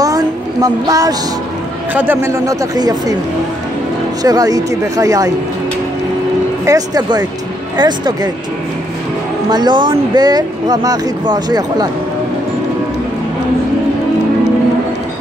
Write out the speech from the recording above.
ממש אחד המלונות הכי יפים שראיתי בחיי. אסטוגט, מלון ברמה הכי גבוהה שיכולה.